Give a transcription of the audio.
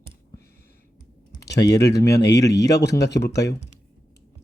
자, 예를 들면 a를 2라고 생각해 볼까요?